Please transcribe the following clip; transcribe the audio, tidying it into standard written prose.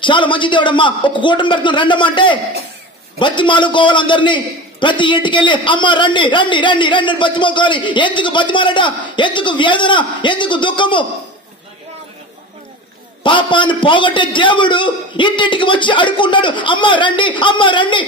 చాలా మంచి దేవుడమ్మా, ఒక కూటమి పెడుతున్నాను రండమ్మా అంటే బతిమాలుకోవాలి అందరినీ. ప్రతి ఇంటికి వెళ్ళి అమ్మ రండి రండి రండి రండి అని బతిమాలుకోవాలి. ఎందుకు బతిమాలట? ఎందుకు వేదన? ఎందుకు దుఃఖము? పాపాన్ని పోగొట్టే దేవుడు ఇంటింటికి వచ్చి అడుక్కుంటాడు, అమ్మ రండి, అమ్మ రండి.